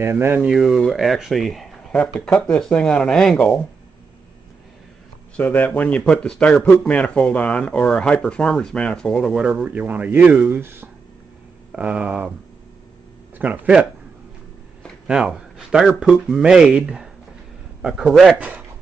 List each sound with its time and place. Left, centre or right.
0.0 s speech: right
0.4 s speech: centre
5.3 s speech: left
9.5 s speech: centre
10.6 s speech: right
11.7 s speech: centre
13.4 s speech: centre
15.0 s speech: centre
18.1 s speech: centre